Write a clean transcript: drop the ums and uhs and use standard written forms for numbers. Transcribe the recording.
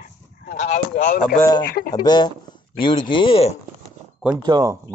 అబ్బే అబ్బే, ఈవిడికి కొంచెం.